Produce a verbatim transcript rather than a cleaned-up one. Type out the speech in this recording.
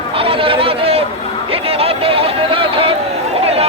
আমাদের মাঝে ইতিমধ্যে উপস্থিত আছেন কুমিল্লা।